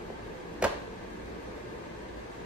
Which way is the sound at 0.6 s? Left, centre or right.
Centre.